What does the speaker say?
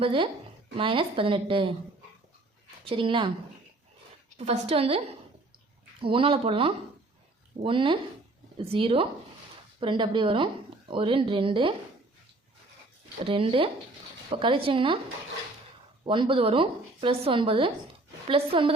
9 minus 18. சரிங்களா? இப்போ first வந்து ஒன்றால் போடலாம். 1 0, இப்போ 2 அப்படியே வரும். ஒரு 2 2. இப்போ கழிச்சிங்கன்னா 9 வரும். Plus 9 plus 9.